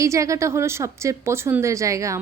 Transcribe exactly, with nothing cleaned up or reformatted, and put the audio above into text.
এই জায়গাটা হলো সবচেয়ে পছন্দের জায়গা।